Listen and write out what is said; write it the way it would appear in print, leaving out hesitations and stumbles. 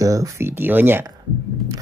Ke videonya.